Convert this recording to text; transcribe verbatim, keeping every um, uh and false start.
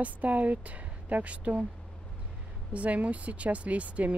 Растают, так что займусь сейчас листьями.